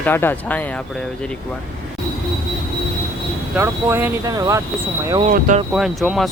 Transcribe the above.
ટાઢા છાંયે આપણે હવે જરીક વાર. તડકો હે ની તમે વાત પૂછો, એવો તડકો હે ને ચોમાસું.